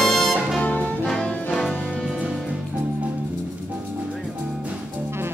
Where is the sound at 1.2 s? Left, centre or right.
Left.